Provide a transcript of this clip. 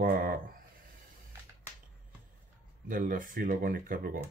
Qua del filo con il capicollo.